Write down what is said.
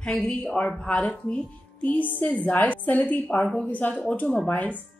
Hungary और भारत में 30 से ज़ायद सनती पार्कों के साथ ऑटोमोबाइल्स,